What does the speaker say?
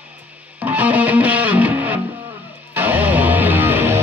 (no speech)